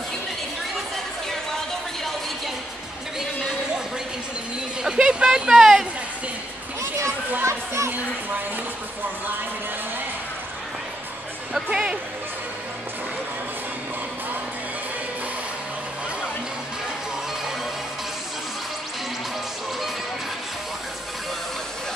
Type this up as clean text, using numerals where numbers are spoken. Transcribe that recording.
Q93, what's up? It's Karen Wild. Don't forget all weekend. Whenever you hear Macklemore break into the music. Okay, Bud Bud. Text in. Give a chance to fly to see him and Ryan Lewis perform live in LA. Okay.